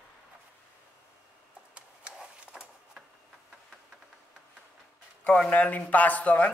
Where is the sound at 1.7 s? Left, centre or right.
Centre.